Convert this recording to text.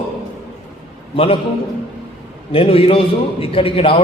మనకు నేను ఈరోజు ఇక్కడికి రావడం.